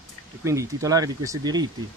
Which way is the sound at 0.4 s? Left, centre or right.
Centre.